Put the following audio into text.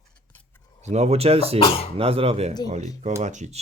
Znowu Chelsea. Na zdrowie. Oli Kovačić.